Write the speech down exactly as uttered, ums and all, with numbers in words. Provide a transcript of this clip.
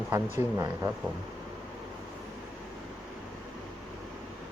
Punching หน่อยครับผม